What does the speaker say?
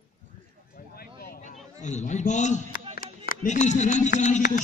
और ये white ball, लेकिन इसमें रन भी चलाने की कोशिश।